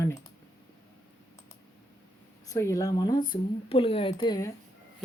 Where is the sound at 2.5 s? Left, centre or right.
Centre.